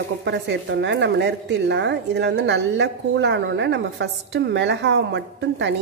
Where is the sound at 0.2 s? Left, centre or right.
Right.